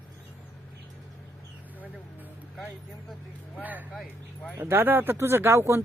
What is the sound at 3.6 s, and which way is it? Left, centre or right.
Speech, right.